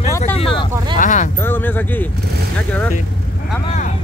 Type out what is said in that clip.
Van a correr. Ajá. Todo comienza aquí. Ya quiero ver. Sí.